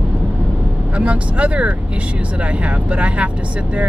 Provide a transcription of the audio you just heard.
Amongst other issues that I have, but I have to sit there.